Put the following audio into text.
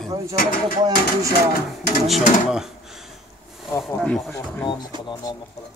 انشالله. انشالله. نام خدا، نام خدا.